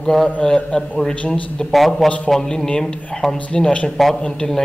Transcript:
Aborigines. The park was formerly named Helmsley National Park until